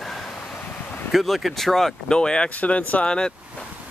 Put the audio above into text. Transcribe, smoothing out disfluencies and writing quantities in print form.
Good looking truck, no accidents on it.